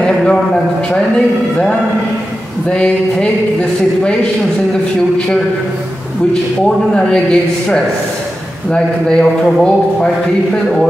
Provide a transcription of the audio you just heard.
Have learned mental training, then they take the situations in the future which ordinarily give stress, like they are provoked by people or